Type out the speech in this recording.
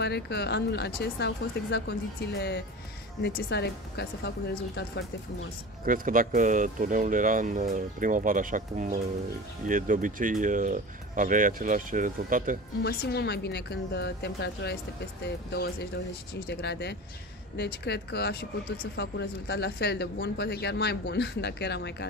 Pare că anul acesta au fost exact condițiile necesare ca să fac un rezultat foarte frumos. Crezi că dacă turneul era în primăvară, așa cum e de obicei, aveai aceleași rezultate? Mă simt mult mai bine când temperatura este peste 20-25 de grade, deci cred că aș fi putut să fac un rezultat la fel de bun, poate chiar mai bun, dacă era mai cald.